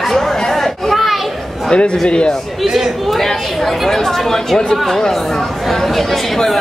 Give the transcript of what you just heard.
Hi. It is a video. What's it for?